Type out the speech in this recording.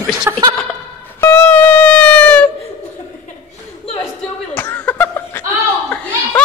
Lewis, don't be like. Oh, yes!